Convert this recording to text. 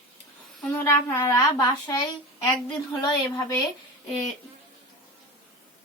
বন্ধুরা, আপনারা বাসায় একদিন হলো এভাবে।